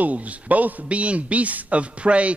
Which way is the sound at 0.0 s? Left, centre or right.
Right.